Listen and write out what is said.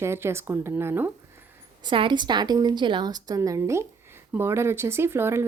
Share చేసుకుంటున్నాను. Sari starting నుంచి ఇలా వస్తుందండి. బార్డర్ వచ్చేసి ఫ్లోరల్.